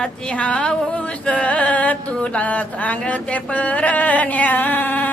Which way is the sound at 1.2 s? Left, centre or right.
Left.